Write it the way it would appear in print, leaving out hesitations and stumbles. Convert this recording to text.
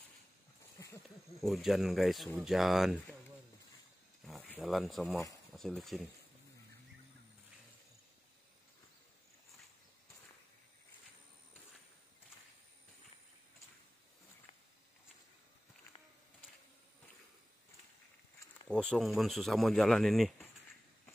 Hujan, guys, hujan. Nah, jalan semua masih licin. Kosong pun susah mau jalan ini.